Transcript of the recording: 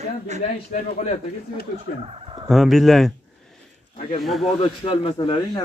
Billahi ishlamay qolyapti aka, свет o'chgan. Ha, billahi. Agar mabodo tusholmasalaring.